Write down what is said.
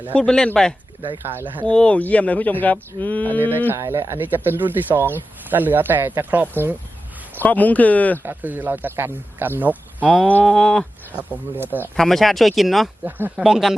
พูดเป็นเล่นไป ได้ขายแล้ว โอ้เยี่ยมเลยผู้ชมครับ อันนี้ได้ขายแล้ว อันนี้จะเป็นรุ่นที่สองก็เหลือแต่จะครอบมุ้ง ครอบมุ้งคือ ก็คือเราจะกันนก อ๋อ ครับผมเหลือแต่ ธรรมชาติช่วยกินเนาะป้องกัน